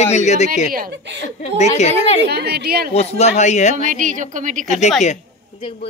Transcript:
मिल गया, देखिए देखिए पोसुआ भाई है, कॉमेडी जो कॉमेडी देखिए।